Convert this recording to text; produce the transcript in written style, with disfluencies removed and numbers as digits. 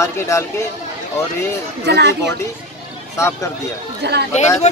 मार के डाल के और ये तुरंत ही बॉडी साफ कर दिया।